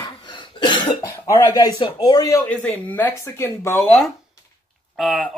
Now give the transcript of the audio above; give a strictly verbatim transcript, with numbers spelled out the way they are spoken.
All right, guys, so Oreo is a Mexican boa. Uh,